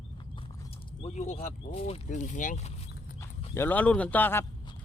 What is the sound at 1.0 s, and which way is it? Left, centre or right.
Speech, left.